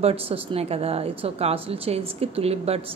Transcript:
Birds వస్తున్నాయి కదా, so కాసుల చైన్స్కి తులిప్ బర్డ్స్.